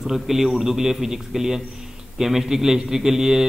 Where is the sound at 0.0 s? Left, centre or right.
Centre.